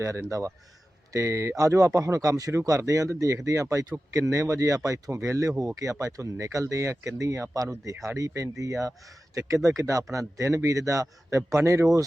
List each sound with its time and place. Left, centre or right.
0.0 s speech: right